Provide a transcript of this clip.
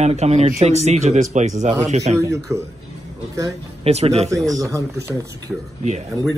To come in here and take siege of this place. Is that what you're thinking? I'm sure you could. Okay? It's ridiculous. Nothing is 100% secure. Yeah. And we